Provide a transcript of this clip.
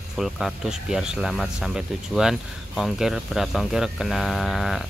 Full kardus biar selamat sampai tujuan. Ongkir berat ongkir kena.